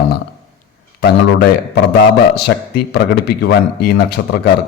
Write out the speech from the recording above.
തങ്ങളുടെ പ്രതാപ ശക്തി പ്രകടിപ്പിക്കുവാൻ ഈ നക്ഷത്രക്കാർക്ക്.